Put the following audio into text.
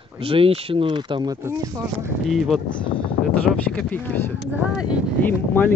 Женщину там это. Несложно. И вот это же вообще копейки все. Да, и маленький.